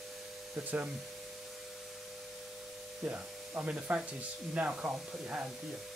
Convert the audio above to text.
But yeah, I mean, the fact is you now can't put your hand,